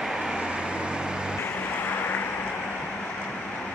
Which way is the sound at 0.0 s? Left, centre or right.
Centre.